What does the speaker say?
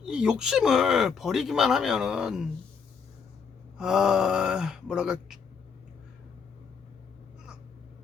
이 욕심을 버리기만 하면은 뭐랄까.